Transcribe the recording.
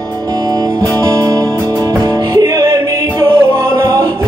He let me go on a